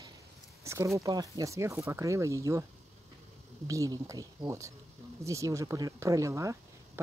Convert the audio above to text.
Скорлупа, я сверху покрыла ее беленькой. Вот. Здесь я уже пролила.